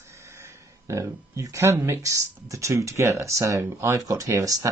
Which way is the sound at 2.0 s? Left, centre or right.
Right.